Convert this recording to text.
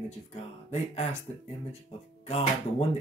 Image of God. They asked the image of God, the one that